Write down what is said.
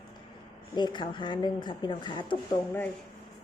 เลขเขา51ค่ะพี่น้องขาตรงๆเลย